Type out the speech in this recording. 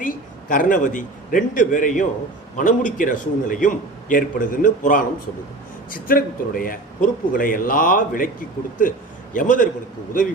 கர்ணவதி ரெண்டு பேரையும் மணமுடிக்கிற சூழ்நிலையும் ஏற்படுதுன்னு புராணம் சொல்லுது. சித்திரகுப்தருடைய பொறுப்புகளை எல்லாம் விலக்கி கொடுத்து யமதர்மனுக்கு உதவி